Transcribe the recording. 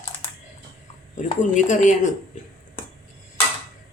ഒരു കുഞ്ഞു കറിയാണ്.